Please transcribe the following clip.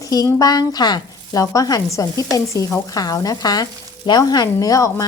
ทิ้งบ้างค่ะ เราก็หั่นส่วนที่เป็นสีขาวๆนะคะ แล้วหั่นเนื้อออกมา